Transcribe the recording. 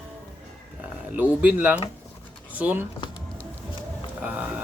Loobin lang soon.